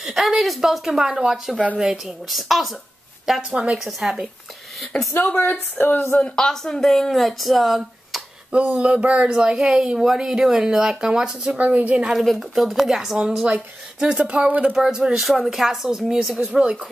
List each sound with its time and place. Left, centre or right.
0.0 s a woman's voice: centre
1.3 s a woman's voice: centre
4.9 s speech: centre
5.4 s speech: left
6.1 s speech: centre
8.5 s speech: right
11.5 s speech: right
12.1 s speech: centre; by 14.7 s right
14.7 s speech: centre